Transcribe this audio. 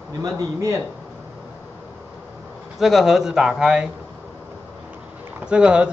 你们里面这个盒子打开，这个盒子。